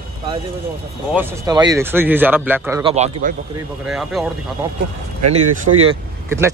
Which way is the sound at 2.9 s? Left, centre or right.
Right.